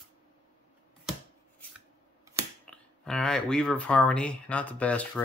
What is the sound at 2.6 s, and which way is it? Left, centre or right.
Speech, centre.